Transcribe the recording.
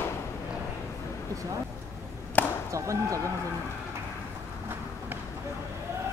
欸，小找半天找不到他声音。